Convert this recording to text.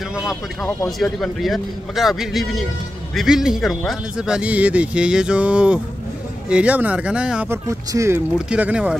दिनों में मैं आपको दिखाऊंगा कौन सी वाली बन रही है, मगर अभी रिवील नहीं करूँगा। आने से पहले ये देखिए, ये जो एरिया बना रखा है ना, यहाँ पर कुछ मूर्ति लगने वाली।